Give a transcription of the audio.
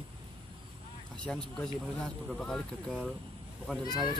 Kasihan juga sih, maksudnya beberapa kali gagal, bukan dari saya.